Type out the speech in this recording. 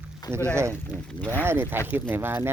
นี่พี่ชัยนี่แหวนี่ถ่ายคลิปนี่มาแนะ